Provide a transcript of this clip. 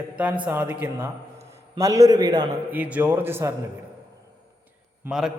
എത്താൻ സാധിക്കുന്ന നല്ലൊരു വീടാണ് ഈ ജോർജ് സാറിന്റെ വീട്.